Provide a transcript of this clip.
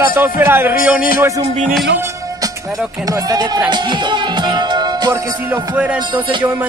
¿La atmósfera del río Nilo es un vinilo? Claro que no, estate tranquilo. Porque si lo fuera, entonces yo me